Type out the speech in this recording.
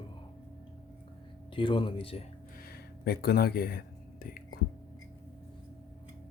뒤로는 이제 매끈하게 돼 있고.